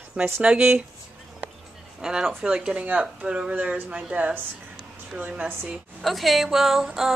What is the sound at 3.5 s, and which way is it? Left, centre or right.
Speech, right.